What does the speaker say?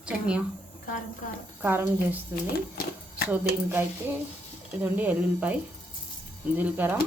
చట్నీ కారం కారం చేస్తుంది. సో దీనికైతే ఇదండి ఎల్లుల్లిపాయ, జీలకర్ర.